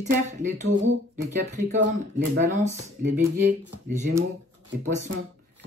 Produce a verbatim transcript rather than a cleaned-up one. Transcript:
Les taureaux, les capricornes, les balances, les béliers, les gémeaux, les poissons,